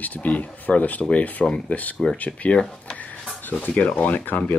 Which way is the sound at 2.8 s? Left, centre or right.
Left.